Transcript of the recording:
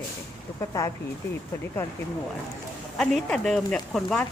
ตุ๊กตาผีดิบคนนิกรกิมหงวน อันนี้แต่เดิมเนี่ยคนวาด